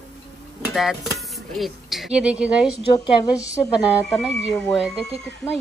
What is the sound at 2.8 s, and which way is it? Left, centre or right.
Speech, centre.